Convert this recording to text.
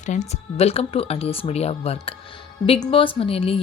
Friends, welcome to Audience Media Work. Bigg Boss ಮನೆಯಲ್ಲಿ.